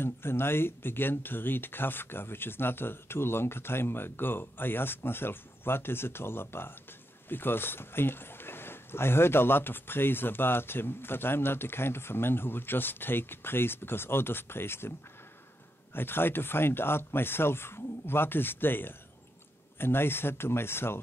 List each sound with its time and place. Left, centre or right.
0.0 s speech: left